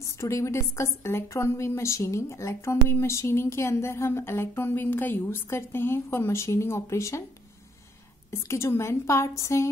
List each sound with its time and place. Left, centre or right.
0.0 s a woman's voice: left
8.3 s a woman's voice: left